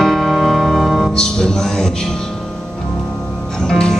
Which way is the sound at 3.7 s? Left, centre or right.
Centre.